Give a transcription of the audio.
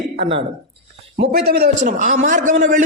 అన్నాడు. 39వ వచనం, ఆ మార్గమున.